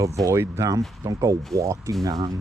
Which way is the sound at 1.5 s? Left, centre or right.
Right.